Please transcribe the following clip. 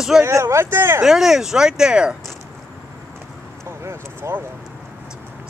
Right there. Right there. There it is, right there. Oh man, it's a far one.